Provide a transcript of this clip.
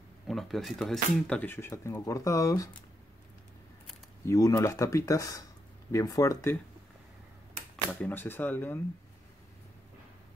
Unos pedacitos de cinta que yo ya tengo cortados y uno las tapitas bien fuerte para que no se salgan.